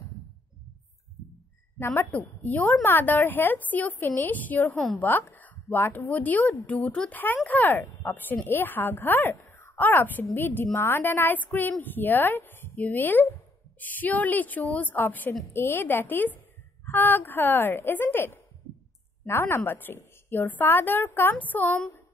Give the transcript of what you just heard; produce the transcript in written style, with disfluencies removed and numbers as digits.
Number 2. Your mother helps you finish your homework. What would you do to thank her? Option A, hug her, or option B, demand an ice cream. Here you will surely choose option A, that is hug her, isn't it? Now number 3. Your father comes home.